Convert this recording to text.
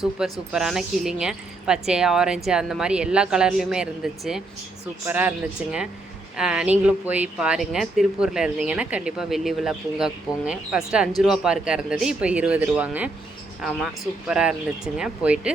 சூப்பரான கிளிங்க. பச்சை, ஆரஞ்சு அந்த மாதிரி எல்லா கலர்லேயுமே இருந்துச்சு. சூப்பராக இருந்துச்சுங்க. நீங்களும் போய் பாருங்கள். திருப்பூரில் இருந்தீங்கன்னா கண்டிப்பாக வெள்ளி விழா பூங்காவுக்கு போங்க. ஃபஸ்ட்டு 5 ரூபா பார்க்காக இருந்தது, இப்போ 20 ரூபாங்க. ஆமாம், சூப்பராக இருந்துச்சுங்க. போயிட்டு.